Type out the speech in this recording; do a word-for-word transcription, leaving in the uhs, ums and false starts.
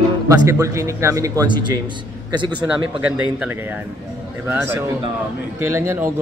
Basketball clinic namin ni Consi James kasi gusto namin pagandahin talaga yan. Diba? So, Excited na kami. Kailan yan? August?